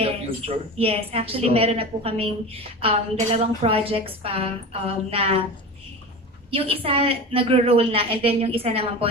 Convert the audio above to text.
The future? Yes, actually meron na po kaming dalawang projects pa na yung isa nagro-roll na and then yung isa naman po.